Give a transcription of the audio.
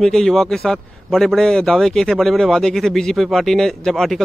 के युवाओं के साथ बड़े बड़े दावे किए थे, बड़े बड़े वादे किए थे बीजेपी पार्टी ने जब आर्टिकल।